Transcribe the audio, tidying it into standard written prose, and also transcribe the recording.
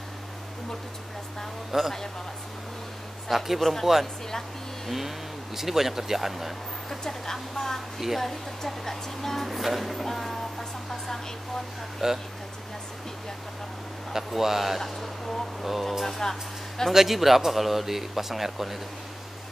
Umur 17 tahun saya bawa sini. Saya Laki perempuan? Si laki. Di sini banyak kerjaan kan? Kerja dekat Ampang, 3 hari kerja dekat Cina. Pasang-pasang aircon, tapi gajinya sedikit, dia cakap Tak kuat. Tak cukup. Oh. Cakap lah. Emang gaji berapa kalau dipasang aircon itu?